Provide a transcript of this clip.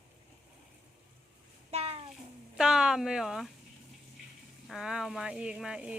ตาม ตามเลยเหรอ อ้าว มาอีก มาอี